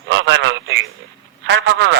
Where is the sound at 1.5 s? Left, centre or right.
Right.